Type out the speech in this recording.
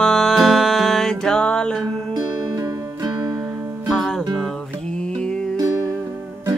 My darling, I love you.